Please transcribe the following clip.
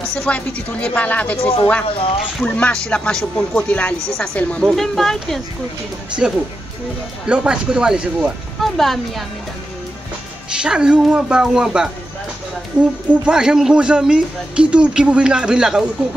Sephora e pitit ou li ye, pale avèk Sephora pou l mache, l ap mache pou konn kote l ale, se sa sèlman. Bon. Men m pa al pyès kote non. Sefo, lè w pati kote w ale Sephora? Anba mi a medam yo wi. Chak jou ou anba, ou anba. Ou pa janm gon zanmi ki tou ki pou vin lakay ou.